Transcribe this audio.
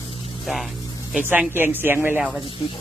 จ้า ไปสั่งเครื่องเสียงไว้แล้วว่าสิติด